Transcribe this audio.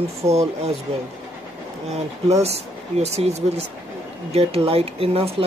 Fall as well, and plus your seeds will get light enough.